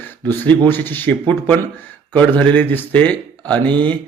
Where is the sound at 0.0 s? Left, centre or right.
Left.